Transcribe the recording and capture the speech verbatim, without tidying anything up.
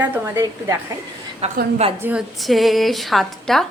তোমাদের একটু দেখাই। এখন বাজে হচ্ছে সাতটা।